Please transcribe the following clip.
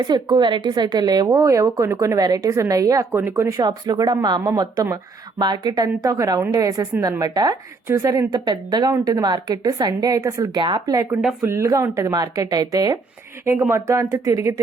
ఎక్కువ వెరైటీస్ అయితే లేవు, ఏవో కొన్ని కొన్ని వెరైటీస్ ఉన్నాయి. ఆ కొన్ని కొన్ని షాప్స్లో కూడా మా అమ్మ మొత్తం మార్కెట్ అంతా ఒక రౌండ్ వేసేసింది అనమాట. చూసారు, ఇంత పెద్దగా ఉంటుంది మార్కెట్. సండే అయితే అసలు గ్యాప్ లేకుండా ఫుల్గా ఉంటుంది మార్కెట్ అయితే. ఇంకా మొత్తం అంతా తిరిగి.